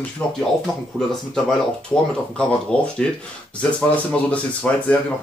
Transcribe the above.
Ich finde auch die Aufmachung cooler, dass mittlerweile auch Thor mit auf dem Cover draufsteht. Bis jetzt war das immer so, dass die Zweitserie noch